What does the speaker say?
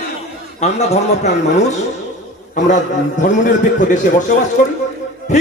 আমরা ধর্মপ্রাণ মানুষ, আমরা ধর্মনিরপেক্ষ দেশে বসবাস করি।